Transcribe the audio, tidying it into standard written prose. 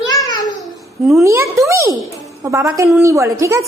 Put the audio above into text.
নুনি আর তুমি? ও বাবাকে নুনি বলে, ঠিক আছে।